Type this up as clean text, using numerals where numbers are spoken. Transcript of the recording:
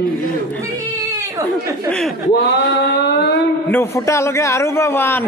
One. No phuta loge aru ba one.